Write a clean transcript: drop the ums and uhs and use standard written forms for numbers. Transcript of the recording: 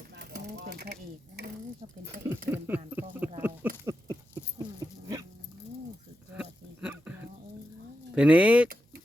โอ้เป็นพระเอกโอ้ยเขาเป็นพระเอกเดินผ่านกล้องเรา อื้อหือสุดยอดจริงๆพี่น้องเอ้ย พี่นิก